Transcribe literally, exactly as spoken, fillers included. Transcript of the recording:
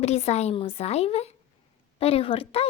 Обрізаємо зайве, перегортаємо.